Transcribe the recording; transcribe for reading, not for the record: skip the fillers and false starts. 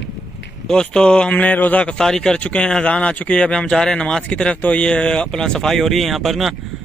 दोस्तों हमने रोज़ा इफ्तारी कर चुके हैं, अजान आ चुकी है, अभी हम जा रहे हैं नमाज़ की तरफ। तो ये अपना सफाई हो रही है यहाँ पर ना।